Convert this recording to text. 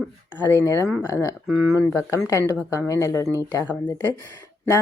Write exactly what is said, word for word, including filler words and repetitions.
அதே நேரம் முன்பக்கம் ரெண்டு பக்கமுமே நல்ல ஒரு நீட்டாக வந்துட்டு.